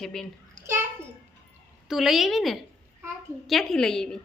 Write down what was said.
બેન, તું લઈ આવી ને? ક્યાંથી લઈ આવી?